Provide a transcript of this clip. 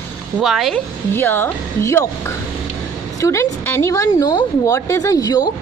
Y, Y, yolk. Students, anyone know what is a yolk?